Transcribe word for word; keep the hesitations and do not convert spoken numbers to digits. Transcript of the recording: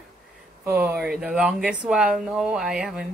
For the longest while now. I haven't.